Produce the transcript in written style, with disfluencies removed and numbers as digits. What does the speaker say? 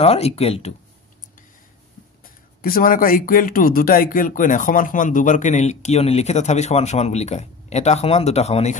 Or equal to. কিছুমানে কয় equal to, দুটা ইকুৱেল কৈ নাই, সমান সমান দুবাৰকৈ কিয় নিলিখে, তথাপি সমান সমান বুলি কয়। এটা সমান, দুটা সমান।